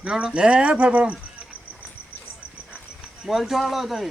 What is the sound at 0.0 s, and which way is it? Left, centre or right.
Speech, centre.